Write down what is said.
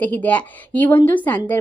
ಇದೆ. ಈ ಒಂದು ಸಂದರ್ಭ.